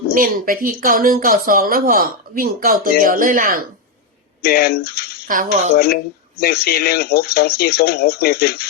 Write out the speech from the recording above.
เน้นไปที่ 91 92 เนาะพ่อ วิ่ง 9 ตัวเดียวเลยล่าง แม่น ค่ะพ่อ ตัว 14 16 24 26 นี่เป็น